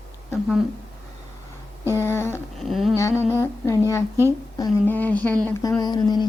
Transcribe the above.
അപ്പം ഞാനത് റെഡിയാക്കി അതിന്റെ ഷെല്ലൊക്കെ വേർതിരിച്ച്.